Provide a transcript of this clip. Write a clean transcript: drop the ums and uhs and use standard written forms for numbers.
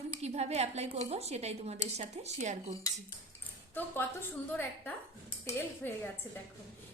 কিভাবে অ্যাপ্লাই করব সেটাই তোমাদের সাথে শেয়ার করছি। তো কত সুন্দর একটা তেল হয়ে গেছে দেখো।